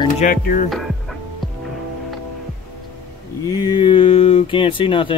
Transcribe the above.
Injector. You can't see nothing.